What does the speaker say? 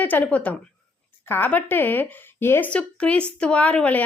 చనిపోతాం. కాబట్టే యేసుక్రీస్తు వారు వలె.